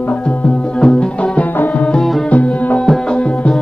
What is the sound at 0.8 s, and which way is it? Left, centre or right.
Music, centre.